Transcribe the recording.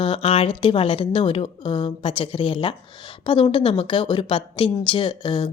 ആഴത്തിൽ വളരുന്ന ഒരു പച്ചക്കറിയല്ല. അപ്പം അതുകൊണ്ട് നമുക്ക് ഒരു 10 ഇഞ്ച്.